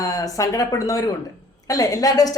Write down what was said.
സങ്കടപ്പെടുന്നവരുമുണ്ട്, അല്ലേ? എല്ലാവരുടെയും.